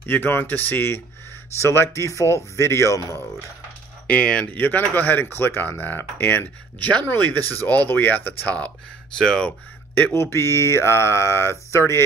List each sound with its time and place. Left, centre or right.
0.0 s speech: left
4.1 s speech: centre
4.5 s speech: left
9.2 s speech: centre
10.1 s speech: left